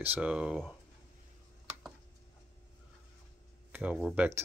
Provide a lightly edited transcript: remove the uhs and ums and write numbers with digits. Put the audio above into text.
So we're back to